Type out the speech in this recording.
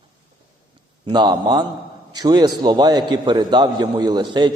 Нааман чує слова, які передав йому Єлисей.